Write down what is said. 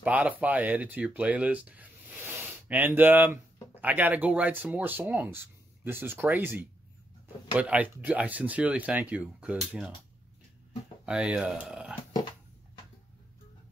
Spotify, add it to your playlist. And I got to go write some more songs. This is crazy. But I sincerely thank you because, you know, I